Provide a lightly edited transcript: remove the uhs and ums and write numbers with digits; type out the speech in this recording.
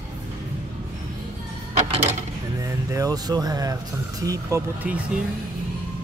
And then they also have some tea, bubble teas here.